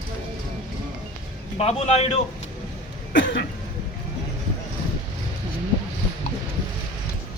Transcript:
Babu Naidu.